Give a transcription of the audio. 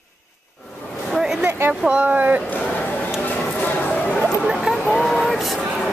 We're in the airport. We're in the airport.